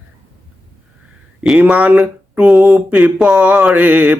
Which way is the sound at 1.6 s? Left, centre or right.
Right.